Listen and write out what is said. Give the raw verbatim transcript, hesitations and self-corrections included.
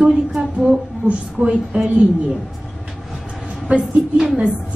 Только по мужской линии. Постепенно.